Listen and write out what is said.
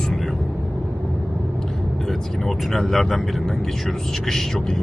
Diyor. Evet, yine o tünellerden birinden geçiyoruz. Çıkış çok ilginç.